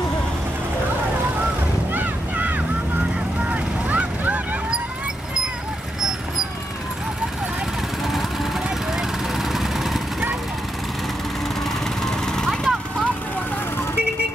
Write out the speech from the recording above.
I got.